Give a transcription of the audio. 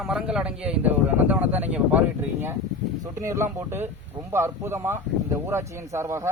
மரங்கள் அடங்கிய இந்த ஒரு நந்தவனத்தை நீங்கள் பார்வையிட்டிருக்கீங்க. சொட்டு நீர்லாம் போட்டு ரொம்ப அற்புதமாக இந்த ஊராட்சியின் சார்பாக.